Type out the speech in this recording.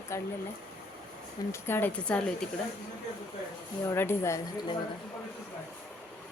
काढलेलं आहे, आणखी काढायचं चालू आहे तिकडं. एवढा ढिगाळ घातलाय बघा.